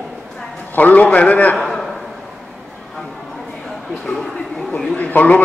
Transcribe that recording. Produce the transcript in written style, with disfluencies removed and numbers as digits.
ขนลุกเลยนะเนี่ย ขนลุก ขนลุก